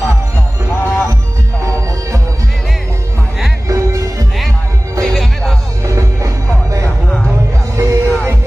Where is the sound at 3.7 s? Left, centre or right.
Right.